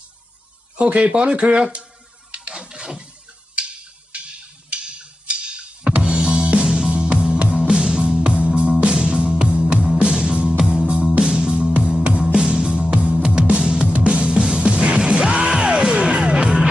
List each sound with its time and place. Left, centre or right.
0.9 s speech: right
2.5 s a sound: centre
3.5 s tick-tock: right
6.1 s music: centre; by 14.1 s right
14.1 s music: centre
14.6 s music: centre